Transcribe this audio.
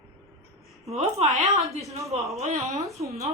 ও পায়ে হাত দিস না বাবা, এমন শোনা।